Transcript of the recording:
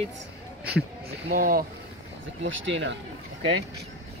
זה כמו שטינה, אוקיי?